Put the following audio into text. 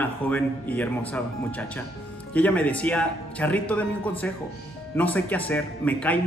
Joven y hermosa muchacha. Y ella me decía: Charrito, dame un consejo, no sé qué hacer, me cae